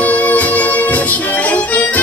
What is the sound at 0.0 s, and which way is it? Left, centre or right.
Music, left.